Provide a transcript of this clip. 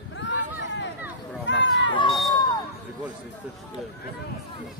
Bravo, Max, pribori se. Pribori se, istrči, to je.